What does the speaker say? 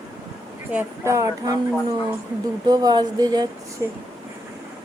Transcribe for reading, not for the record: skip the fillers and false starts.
1:58, 2টো বাজতে যাচ্ছে।